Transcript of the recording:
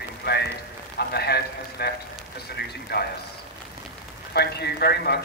Been played and the head has left the saluting dais. Thank you very much.